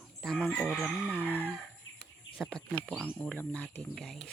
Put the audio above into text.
Tamang ulam na. Sapat na po ang ulam natin, guys.